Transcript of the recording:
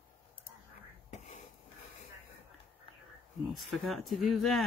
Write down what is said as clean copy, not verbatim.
Almost forgot to do that.